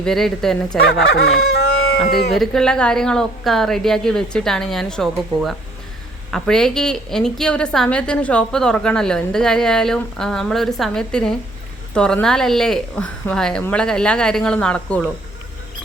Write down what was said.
ഇവരെ അടുത്ത് തന്നെ ചിലവാക്കും ഞാൻ. അത് ഇവർക്കുള്ള കാര്യങ്ങളൊക്കെ റെഡിയാക്കി വെച്ചിട്ടാണ് ഞാൻ ഷോപ്പിൽ പോവുക. അപ്പോഴേക്ക് എനിക്ക് ഒരു സമയത്തിന് ഷോപ്പ് തുറക്കണമല്ലോ. എന്ത് കാര്യമായാലും നമ്മളൊരു സമയത്തിന് തുറന്നാലല്ലേ നമ്മളെ എല്ലാ കാര്യങ്ങളും നടക്കുകയുള്ളൂ.